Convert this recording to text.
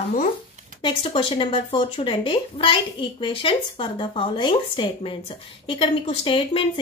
Next question number 4 చూడండి. Write equations for the following statements. ఇక్కడ మీకు స్టేట్మెంట్స్.